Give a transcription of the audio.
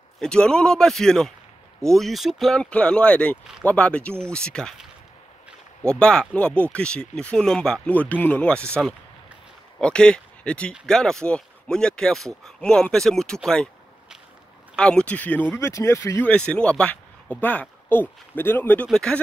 Nti ɔno no ɔba fie no, ɔuse plan no ayɛ dɛn, waba abɛgye wo sika. Wɔba a na wabɔ okehye ne phone number na wadum no na wasesa no. Okay, eti Ghanafoɔ, monyɛ careful. Mo a mopɛ sɛ motu kwan a mote fie no, obi bɛtumi afiri USA na waba. Ɔba a, oh, mede no mede meka sɛ.